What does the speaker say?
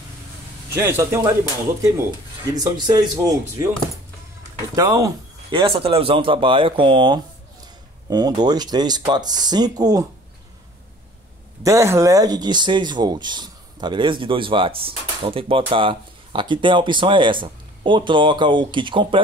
Gente, só tem um LED bom, os outros queimou. Eles são de 6 volts, viu? Então, essa televisão trabalha com 1, 2, 3, 4, 5, 10 LED de 6 volts. Tá beleza? De 2 watts. Então tem que botar. Aqui tem a opção é essa. Ou troca o kit completo.